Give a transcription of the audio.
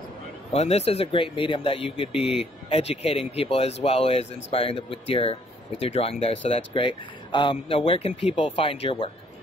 Well, and this is a great medium that you could be educating people as well as inspiring them with your drawing there. So that's great. Now, where can people find your work?